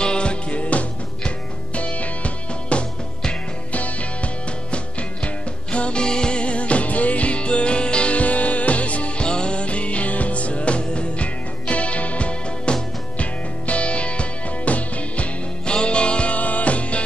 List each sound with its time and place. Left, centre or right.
0.0 s music: left
9.2 s music: left
15.6 s music: left